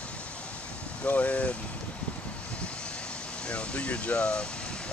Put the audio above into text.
Go ahead and, you know, do your job.